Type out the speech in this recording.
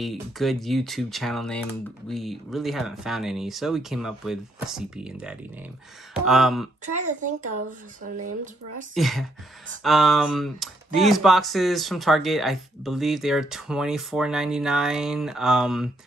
Good YouTube channel name. We really haven't found any, so we came up with the CP and Daddy name. Try to think of some names for us. Yeah. These boxes from Target, I believe they are $24.99.